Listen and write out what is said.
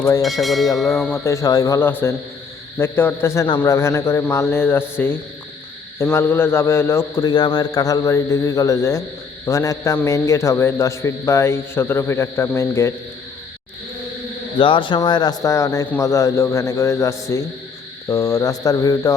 সবাই আশা করি আল্লাহর রহমতে সবাই ভালো আছেন। দেখতে পারতেছেন আমরা ভ্যানে করে মাল নিয়ে যাচ্ছি। এই মালগুলো যাবে হলো কুড়িগ্রামের কাঁঠালবাড়ি ডিগ্রি কলেজে। ওখানে একটা মেইন গেট হবে, 10 feet by 17 fit একটা মেইন গেট। যাওয়ার সময় রাস্তায় অনেক মজা হইলো, ভ্যানে করে যাচ্ছি। তো রাস্তার ভিউটা।